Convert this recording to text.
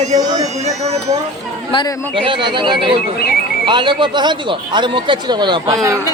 మరి మొక్కు. లేకపోతే ప్రశాంతిగో ఆడ మొక్కొచ్చిన.